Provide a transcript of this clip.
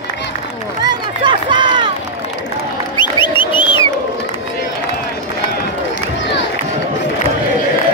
¡Buena, Sosa!